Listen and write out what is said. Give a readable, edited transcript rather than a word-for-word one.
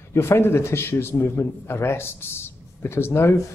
You'll find that the tissue's movement arrests, because now